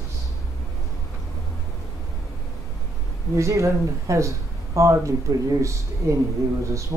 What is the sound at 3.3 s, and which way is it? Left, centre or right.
Speech, right.